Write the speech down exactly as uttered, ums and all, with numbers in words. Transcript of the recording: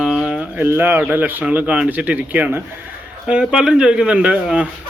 എല്ലാ അട ലക്ഷണങ്ങളും കാണിച്ചിട്ടിരിക്കുകയാണ്. ആ, പലരും ചോദിക്കുന്നുണ്ട്. ആ,